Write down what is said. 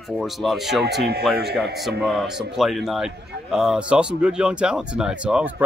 For us, a lot of show team players got some play tonight. Saw some good young talent tonight, so I was proud.